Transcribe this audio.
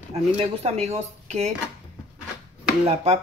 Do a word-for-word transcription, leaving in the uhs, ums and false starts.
A mí me gusta, amigos, que la papa